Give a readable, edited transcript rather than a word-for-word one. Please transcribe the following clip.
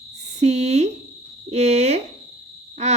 C A.